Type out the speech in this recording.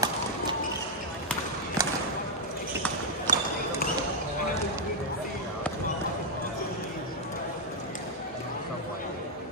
It's a little bit more gray that came out, and then some white.